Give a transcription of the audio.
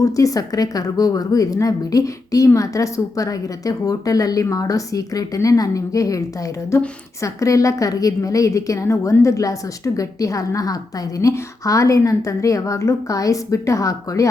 ಪೂರ್ತಿ ಸಕ್ಕರೆ ಕರಗೋವರೆಗೂ ಇದನ್ನು ಬಿಡಿ. ಟೀ ಮಾತ್ರ ಸೂಪರಾಗಿರುತ್ತೆ. ಹೋಟೆಲಲ್ಲಿ ಮಾಡೋ ಸೀಕ್ರೆಟನ್ನೇ ನಾನು ನಿಮಗೆ ಹೇಳ್ತಾ ಇರೋದು. ಸಕ್ಕರೆ ಎಲ್ಲ ಕರಗಿದ ಮೇಲೆ ಇದಕ್ಕೆ ನಾನು ಒಂದು ಗ್ಲಾಸಷ್ಟು ಗಟ್ಟಿ ಹಾಲನ್ನ ಹಾಕ್ತಾಯಿದ್ದೀನಿ. ಹಾಲೇನಂತಂದರೆ ಯಾವಾಗಲೂ ಕಾಯಿಸ್ಬಿಟ್ಟು ಹಾಕ್ಕೊಳ್ಳಿ.